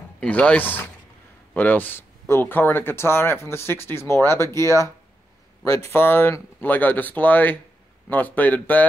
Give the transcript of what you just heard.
His Ace. What else? Little Coronet guitar amp from the 60s, more ABBA gear, red phone, Lego display, nice beaded bag.